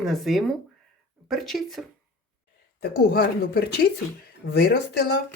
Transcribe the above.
На зиму перчицю. Таку гарну перчицю виростила.